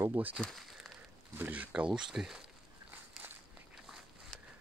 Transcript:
Области, ближе к Калужской.